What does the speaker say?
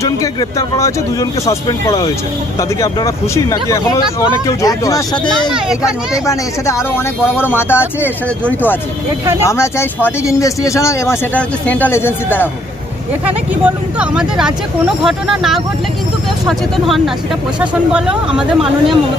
দুজনকে গ্রেপ্তার করা হয়েছে, দুজনকে সাসপেন্ড করা হয়েছে, তাতে কি আপনারা খুশি নাকি এখনো অনেক কেউ জড়িত আছে? একজনের সাথে এই কাজ হতেই পারে না, এর সাথে আরো অনেক বড় বড় মাথা আছে, এর সাথে জড়িত আছে। আমরা চাই সঠিক ইনভেস্টিগেশন হোক এবং সেটা হচ্ছে সেন্ট্রাল এজেন্সির দ্বারা হোক। এখানে কি বলুন তো, আমাদের রাজ্যে কোনো ঘটনা না ঘটলে কিন্তু কেউ সচেতন হন না, সেটা প্রশাসন বলো, আমাদের মাননীয় মমতা।